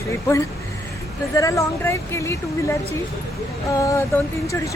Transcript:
पण तर जरा लॉंग ड्राईव्ह केली टू व्हीलरची, दोन तीन छोटी.